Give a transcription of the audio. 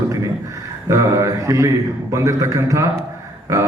ಇಲ್ಲಿ ಬಂದಿರತಕ್ಕಂಥ.